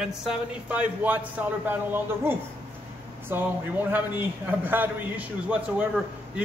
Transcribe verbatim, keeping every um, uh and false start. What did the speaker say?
seventy-five watt solar panel on the roof. So you won't have any battery issues whatsoever.